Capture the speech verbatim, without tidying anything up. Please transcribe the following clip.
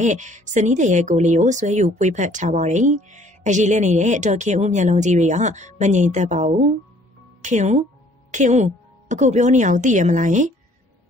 ဇနီးတဲ့ရဲ့ကိုလေးကိုဆွဲယူပွေးဖက်ထားပါတယ်။အရီလက်နေတဲ့ဒေါ်ခင်ဦးမျက်လုံးကြီးတွေကမငြိမ်သက်ပါဘူး။ခင်ဦးခင်ဦးအကိုပြောနေအောင်သိရမလားယင်။